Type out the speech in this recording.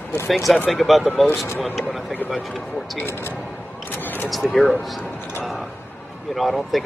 The things I think about the most when I think about June 14th, it's the heroes. I don't think